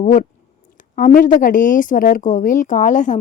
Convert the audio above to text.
ஊர். அமிர்தகடேஸ்வரர் கோவில்.